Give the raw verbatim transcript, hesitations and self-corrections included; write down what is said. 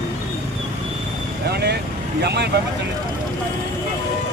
ఏమండి, ఈ అమ్మాయిని పంపించండి.